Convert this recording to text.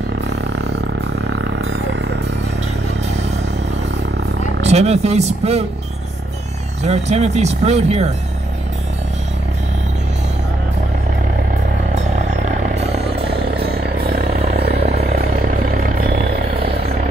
Timothy Sproot. Is there a Timothy Sproot here?